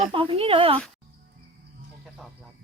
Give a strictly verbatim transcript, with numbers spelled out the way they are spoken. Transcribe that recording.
เป่าตรงนี้เลยเหรอ เป็นกระสอบรับ